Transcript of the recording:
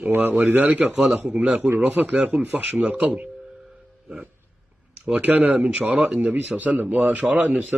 ولذلك قال أخوكم لا يقول الرفث، لا يقول الفحش من القول. وكان من شعراء النبي صلى الله عليه وسلم، وشعراء النبي صلى الله عليه وسلم.